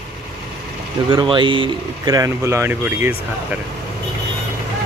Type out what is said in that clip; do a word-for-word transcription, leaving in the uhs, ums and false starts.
तो भाई क्रैन बुलानी पड़ गई इस खातर।